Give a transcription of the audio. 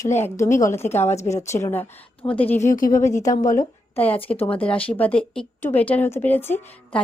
আসলে একদমই গলা থেকে আওয়াজ বেরোচ্ছিল না, তোমাদের রিভিউ কীভাবে দিতাম বলো? তাই আজকে তোমাদের আশীর্বাদে একটু বেটার হতে পেরেছি, তাই।